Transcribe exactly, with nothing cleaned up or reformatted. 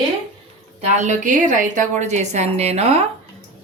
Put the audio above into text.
దానిలోకి రైతా కూడా చేశాను నేను.